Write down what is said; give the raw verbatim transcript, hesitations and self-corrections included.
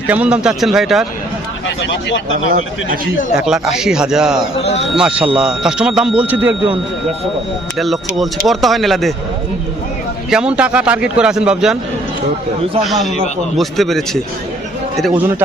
কেমন দাম চাচ্ছেন ভাই এটার? এক লাখ আশি হাজার। মার্শাল্লাহ। কাস্টমার দাম বলছে দু একজন, দেড় লক্ষ বলছে। পড়তা হয় নেলাদে। কেমন টাকা টার্গেট করে আছেন বাবজান? বুঝতে পেরেছি। এটা ওজনের।